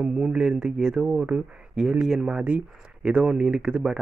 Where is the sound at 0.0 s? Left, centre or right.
Right.